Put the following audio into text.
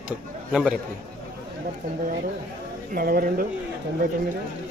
Number చెప్పండి. 96 42 99.